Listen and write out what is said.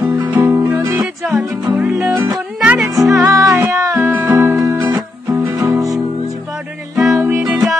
নদীর জল পড়ল কন্যার ছায়া। সবুজ বরণ লাউয়ের।